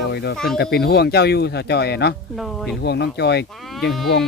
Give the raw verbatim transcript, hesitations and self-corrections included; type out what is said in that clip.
ยโดยเพิ่นก็เป็นห่วงเจ้าอยู่สาวจอยอะเนาะ โดย เป็นห่วงน้องจอยยังห่วง.